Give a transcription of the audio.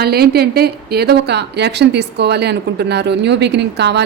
వాళ్ళు ఏంటంటే ఏదో ఒక యాక్షన్ తీసుకోవాలి అనుకుంటున్నారు, న్యూ బిగినింగ్ కావాలి.